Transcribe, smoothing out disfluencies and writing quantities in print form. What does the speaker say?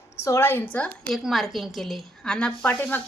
16 inch एक marking केली आणि पाठीमाग.